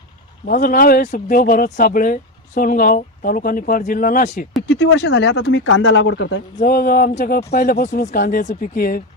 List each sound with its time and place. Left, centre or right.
0.4 s speech: left
4.7 s speech: left
6.6 s speech: left